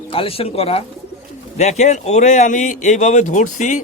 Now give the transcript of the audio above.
Collection করা। দেখেন ওরে আমি এইভাবে ধরছি।